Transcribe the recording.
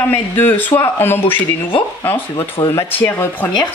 Permettre de soit en embaucher des nouveaux, hein, c'est votre matière première.